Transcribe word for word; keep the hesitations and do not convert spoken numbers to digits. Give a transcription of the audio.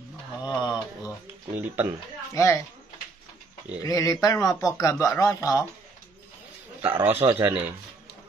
Oh, oh. Klilipen. Eh, Piye? Klilipen apa gambok rasa? Tak rasa jane.